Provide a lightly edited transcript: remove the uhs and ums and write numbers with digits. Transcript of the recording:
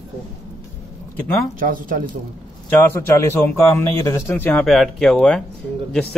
कितना? 440 ओम। 440 ओम का हमने ये रेजिस्टेंस यहाँ पे ऐड किया हुआ है, जिससे।